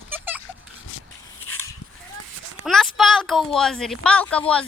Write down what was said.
У нас палка у озері, палка в озері.